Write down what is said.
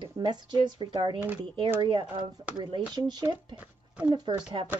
Messages regarding the area of relationship in the first half of